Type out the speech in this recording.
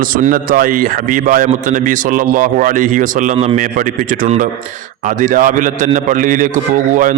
സുന്നത്തായി ഹബീബായ മുത്തുനബി സല്ലല്ലാഹു അലൈഹി വസല്ലം നമ്മെ പഠിപ്പിച്ചിട്ടുണ്ട്. അതിരാവിലെ തന്നെ പള്ളിയിലേക്ക് പോകുക.